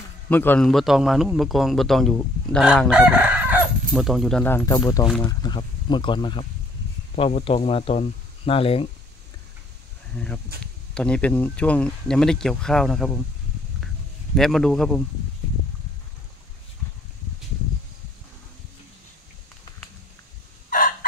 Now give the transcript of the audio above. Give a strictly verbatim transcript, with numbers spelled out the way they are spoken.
เมื่อก่อนบัวตองมานู่นบัวตองบัวตองอยู่ด้านล่างนะครับ บัวตองอยู่ด้านล่างถ้าบัวตองมานะครับ เมื่อก่อนนะครับ เพราะบัวตองมาตอนหน้าแล้ง นะครับ ตอนนี้เป็นช่วงยังไม่ได้เกี่ยวข้าวนะครับผม แวะมาดูครับผม